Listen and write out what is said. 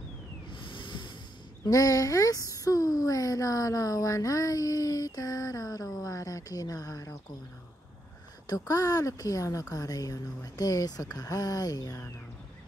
Ne hesu e la la wana i te raro ara ki na harakono. Tukala ki ana kare yono e te sakahai ana.